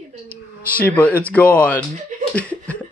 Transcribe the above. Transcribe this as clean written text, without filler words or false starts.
Sheba, it's gone.